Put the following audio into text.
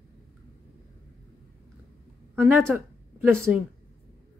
Annette Blessing.